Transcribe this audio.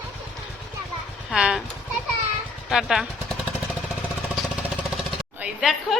হ্যাঁ, টাটা। ওই দেখো।